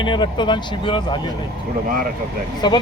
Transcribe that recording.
रक्तदान शिबिरं झाली नाही. पुढं महाराष्ट्रात झाली. सबंध.